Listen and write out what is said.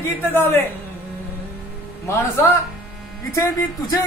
गीत गावे. माणसा, इथे मी तुझे.